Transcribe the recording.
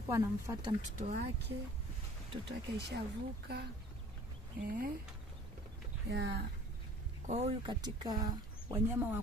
Anamfuata mtoto wake, mtoto wake aishavuka ya kwa huyu katika wanyama wa.